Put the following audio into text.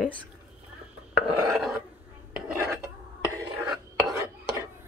¿Ves?